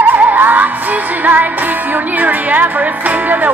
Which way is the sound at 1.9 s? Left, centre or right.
Right.